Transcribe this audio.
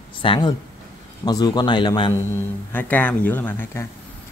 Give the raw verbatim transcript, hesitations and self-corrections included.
Sáng hơn. Mặc dù con này là màn hai ca, mình nhớ là màn hai ca.